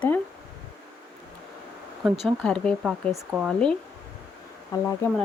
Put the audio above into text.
కొంచెం కరివేపాకు వేసుకోవాలి. అలాగే మన.